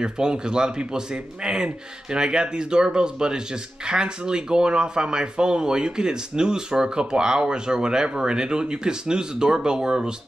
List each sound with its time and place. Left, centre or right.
0.0 s a man's voice: right